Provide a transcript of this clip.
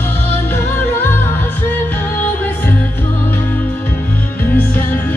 懦弱，学不会洒脱。